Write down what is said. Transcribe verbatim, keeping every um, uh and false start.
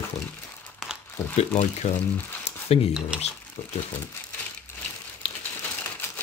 Different. Or a bit like um, thingy lures, but different.